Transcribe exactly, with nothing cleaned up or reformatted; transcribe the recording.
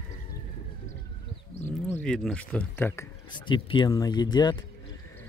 Ну, видно, что так степенно едят.